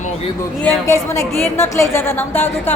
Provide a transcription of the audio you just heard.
ઈ એમ કહીશ મને ગીર નથી લઈ જતા ને અમદાવાદ.